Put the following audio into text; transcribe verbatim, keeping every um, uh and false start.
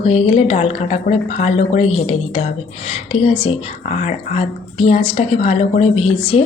হয়ে গেলে ডাল কাঁটা করে ভালো করে ঘেঁটে দিতে হবে, ঠিক আছে? আর পেঁয়াজটাকে ভালো করে ভেজে।